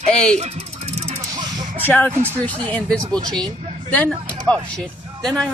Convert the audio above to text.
A Shadow Conspiracy Invisible Chain. Then, oh shit. Then I